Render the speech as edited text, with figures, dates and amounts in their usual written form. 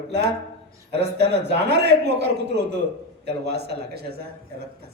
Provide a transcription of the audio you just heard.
रस्त्यानं जाणार एक मोकार कुत्र होतं, त्याला वास आला. कशाचा? त्या रक्ताचा.